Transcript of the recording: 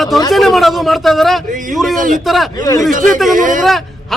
ದೌರ್ಜನ್ಯ ಮಾಡೋದು ಮಾಡ್ತಾ ಇದಾರೆ ಇವರು. ಈ ತರ ಇವ್ರು ಹಿಸ್ಟ್ರಿ ತೆಗೆದು ನೋಡಿದ್ರೆ.